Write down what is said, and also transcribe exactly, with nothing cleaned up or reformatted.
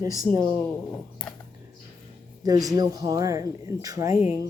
There's no there's no harm in trying.